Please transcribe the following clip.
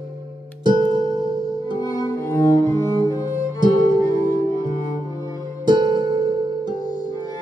(no speech)